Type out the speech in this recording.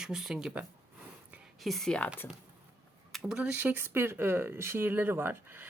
Düşmüşsün gibi hissiyatı. Burada da Shakespeare şiirleri var.